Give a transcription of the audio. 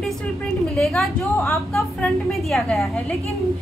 digital print मिलेगा जो आपका फ्रंट में दिया गया है, लेकिन